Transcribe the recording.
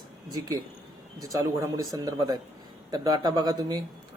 GK जे चालू घडामोडी संदर्भात आहेत. तर डाटा बघा तुम्ही.